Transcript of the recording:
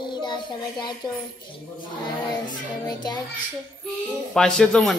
500 म्हण.